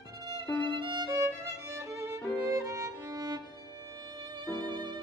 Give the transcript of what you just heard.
(no speech)